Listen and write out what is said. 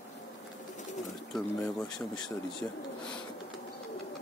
Evet, dönmeye başlamışlar iyice.